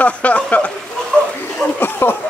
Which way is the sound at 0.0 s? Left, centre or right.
Left.